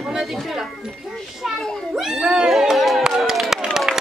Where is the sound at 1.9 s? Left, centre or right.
Centre.